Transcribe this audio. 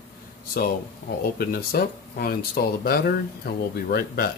So I'll open this up, I'll install the battery, and we'll be right back.